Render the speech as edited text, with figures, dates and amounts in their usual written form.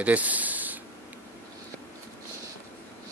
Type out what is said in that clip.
です。